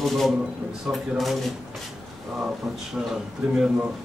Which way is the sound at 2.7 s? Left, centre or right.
Centre.